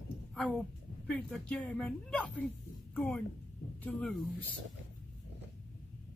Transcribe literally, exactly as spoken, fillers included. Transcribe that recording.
I will beat the game and nothing going to lose.